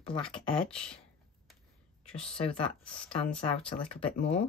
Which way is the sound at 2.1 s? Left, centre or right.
Centre.